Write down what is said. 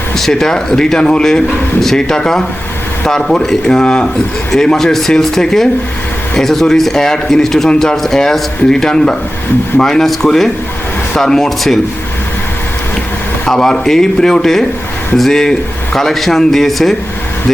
সেটা রিটার্ন হলে সেই টাকা, তারপর এই মাসের সেলস থেকে accessories add, institution charge as return minus করে তার মোট সেল। আবার এই পিরিয়ডে যে কালেকশান দিয়েছে, যে